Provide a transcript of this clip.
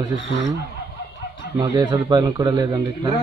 నివసిస్తున్నాము. మాకు ఏ సదుపాయాలు కూడా లేదండి ఇక్కడ.